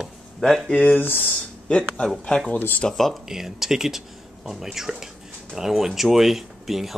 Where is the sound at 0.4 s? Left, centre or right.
Centre.